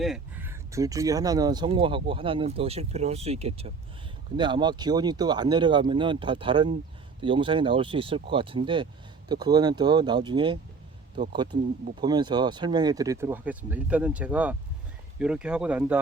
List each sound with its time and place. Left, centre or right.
0.0 s speech: centre